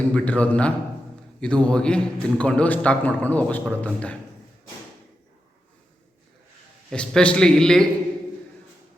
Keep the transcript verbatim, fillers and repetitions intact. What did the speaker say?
ಬಿಟ್ಟಿರೋದನ್ನ ಇದು ಹೋಗಿ ತಿನ್ಕೊಂಡು ಸ್ಟಾಕ್ ಮಾಡಿಕೊಂಡು ವಾಪಸ್ ಬರುತ್ತಂತೆ. ಎಸ್ಪೆಷಲಿ ಇಲ್ಲಿ.